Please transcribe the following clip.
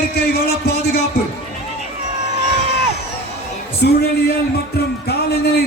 இயற்கை வள பாதுகாப்பு, சூழலியல் மற்றும் காலநிலை.